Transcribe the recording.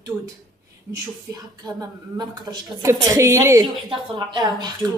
الدود نشوف فيه هكا ما نقدرش. كتخيليه. وحده أخرى.